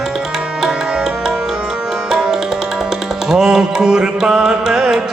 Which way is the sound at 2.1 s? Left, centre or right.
Centre.